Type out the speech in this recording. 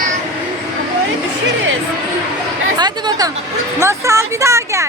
Böyle düşeriz. Hadi bakalım. Masal bir daha gel.